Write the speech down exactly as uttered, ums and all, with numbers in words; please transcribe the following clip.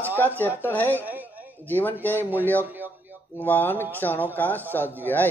आज का चैप्टर है जीवन के मूल्यवान क्षणों का सद्व्यय।